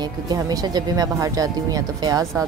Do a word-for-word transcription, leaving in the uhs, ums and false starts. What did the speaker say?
क्योंकि हमेशा जब भी मैं बाहर जाती हूँ या तो फयाज साथ।